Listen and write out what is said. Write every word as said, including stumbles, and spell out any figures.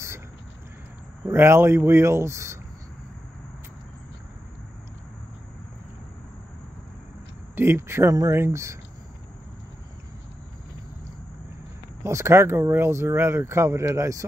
Rally wheels, deep trim rings. Those cargo rails are rather coveted. I saw.